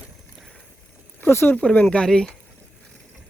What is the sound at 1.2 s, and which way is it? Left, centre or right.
Speech, left.